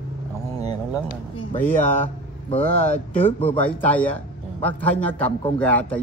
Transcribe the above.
Ông không nghe nó lớn lên. Bị bữa trước bữa 7 tây á, bác thấy nó cầm con gà từ.